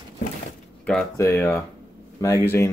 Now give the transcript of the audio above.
Got the magazine.